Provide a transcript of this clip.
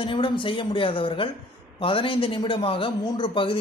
நிமிடம் செய்ய முடியாதவர்கள் 15 நிமிடமாக 3 பகுதி.